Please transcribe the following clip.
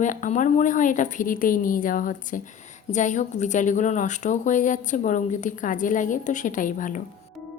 আমার মনে হয় এটা ফ্রিতেই নিয়ে যাওয়া হচ্ছে। যাই হোক, বিচালিগুলো নষ্টও হয়ে যাচ্ছে, বরং যদি কাজে লাগে তো সেটাই ভালো।